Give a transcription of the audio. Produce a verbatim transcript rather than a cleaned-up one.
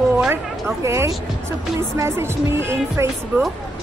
Okay, so please message me in Facebook.